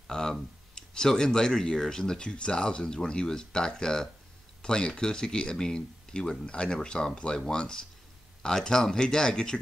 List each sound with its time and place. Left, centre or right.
0.1 s speech: centre